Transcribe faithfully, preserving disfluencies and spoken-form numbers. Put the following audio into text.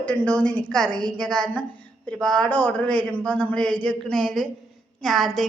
ഉണ്ടോയെന്ന് എനിക്കറിയില്ല. കാരണം ഒരുപാട് ഓർഡർ വരുമ്പോൾ നമ്മൾ എഴുതി വെക്കണേൽ ഞാൻ.